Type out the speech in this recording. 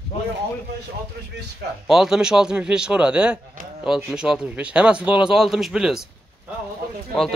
Bo'yi 60 65 chiqadi. 60 65 chiqaveradi. 60 65. Hammasi xudo xohlasa 60 plus. Ha, 60.